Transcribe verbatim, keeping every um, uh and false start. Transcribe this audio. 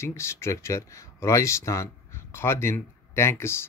Structure, Rajasthan, Khadin tanks.